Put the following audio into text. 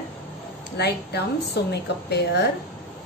Like terms, so make a pair.